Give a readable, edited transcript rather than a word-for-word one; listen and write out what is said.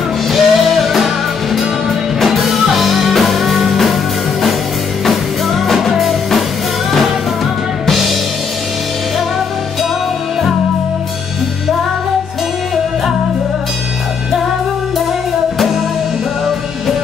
Don't care, I'm calling you out. Don't waste your time on me. Never told a lie, and that makes me a liar. I've never made a bed, but we get.